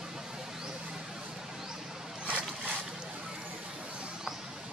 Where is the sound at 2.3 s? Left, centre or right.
Right.